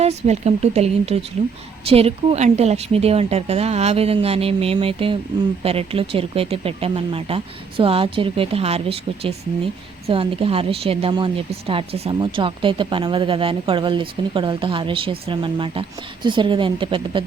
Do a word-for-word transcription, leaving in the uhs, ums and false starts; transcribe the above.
Welcome to తెలుగింటి రుచులు. చెరుకు అంటే లక్ష్మీదేవి అంటారు కదా, ఆ విధంగానే మేమైతే పెరట్లో చెరుకు అయితే పెట్టామన్నమాట. సో ఆ చెరుకు అయితే హార్వెస్ట్కి వచ్చేసింది. సో అందుకే హార్వెస్ట్ చేద్దాము అని చెప్పి స్టార్ట్ చేసాము. చాక్తో అయితే పనవదు కదా అని కొడవలు తీసుకుని కొడవలతో హార్వెస్ట్ చేస్తున్నాం అనమాట. చూసారు కదా ఎంత పెద్ద పెద్ద.